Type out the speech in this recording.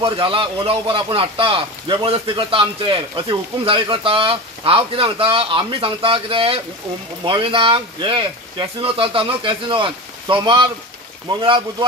उबर घाला, ओला उबर आपूण हाडटा, जबरदस्ती करता आमचेर, अशी हुकुमशाही करता. हांव कितें सांगता, आमी सांगता कितें मोविनाक हे कॅसिनो चलता न्हू, कॅसिनोन सोमार, मंगळार, बुधवार.